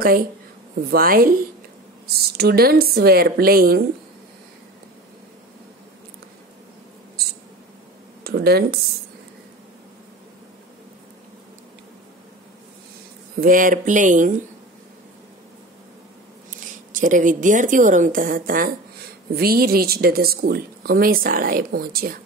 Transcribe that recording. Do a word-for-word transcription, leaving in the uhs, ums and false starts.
કઈ? While students were playing, students were playing, જ્યારે વિદ્યાર્થીઓ રમતા હતા, we reached the school, અમે શાળાએ પહોંચ્યા.